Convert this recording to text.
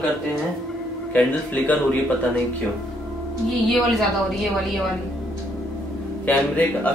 करते हैं, candle flicker हो रही है, पता नहीं क्यों। ये वाली ज्यादा हो रही है, ये वाली, ये वाली। कैमरे का।